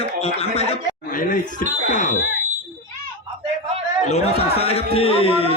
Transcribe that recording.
ออกหลังไปครับหมายเลข19ลงมาฝั่งซ้ายครับที่